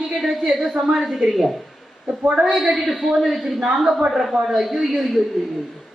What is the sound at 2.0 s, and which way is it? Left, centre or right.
Speech, right.